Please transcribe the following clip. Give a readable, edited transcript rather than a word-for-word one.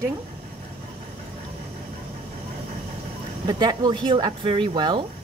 But that will heal up very well.